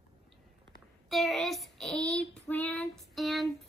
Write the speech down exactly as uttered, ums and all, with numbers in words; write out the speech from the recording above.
There is a plant and